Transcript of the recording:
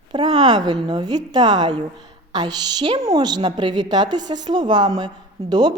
Правильно, вітаю. А ще можна привітатися словами. Добрий.